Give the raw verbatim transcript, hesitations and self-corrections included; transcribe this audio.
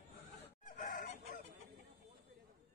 (no speech)